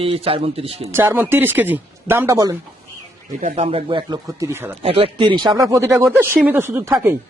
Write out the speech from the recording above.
4 মণ 30 KG. 4 মণ 30 KG. দামটা বলেন। এটার দাম রাখবো 1,30,000। 1,30,000। আপনার প্রতিটা করতে সীমিত সুযোগ থাকেই।